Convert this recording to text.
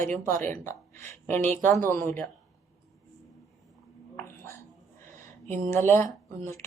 പറയണ്ട, എണീക്കാൻ തോന്നൂല. ഇന്നലെ എന്നിട്ട്.